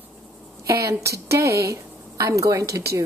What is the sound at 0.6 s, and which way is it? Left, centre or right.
A woman's voice, right.